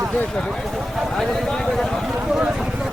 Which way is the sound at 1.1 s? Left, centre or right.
Centre.